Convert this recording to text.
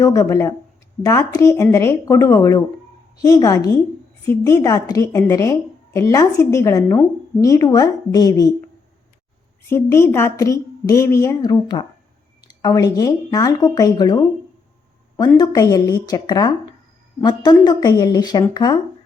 ಯೋಗಬಲ. ದಾತ್ರಿ ಎಂದರೆ ಕೊಡುವವಳು. ಹೀಗಾಗಿ ಸಿದ್ಧಿದಾತ್ರಿ ಎಂದರೆ ಎಲ್ಲ ಸಿದ್ಧಿಗಳನ್ನು ನೀಡುವ ದೇವಿ. ಸಿದ್ಧಿದಾತ್ರಿ ದೇವಿಯ ರೂಪ. ಅವಳಿಗೆ ನಾಲ್ಕು ಕೈಗಳು, ಒಂದು ಕೈಯಲ್ಲಿ ಚಕ್ರ, ಮತ್ತೊಂದು ಕೈಯಲ್ಲಿ ಶಂಖ.